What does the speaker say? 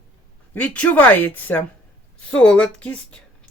Відчувається солодкість.